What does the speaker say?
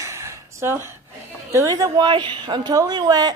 So, the reason why I'm totally wet.